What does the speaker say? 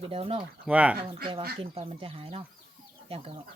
ไปเดิมเนาะ ว่า ถ้าคนแก่ว่ากินไปมันจะหายเนาะ อย่างก็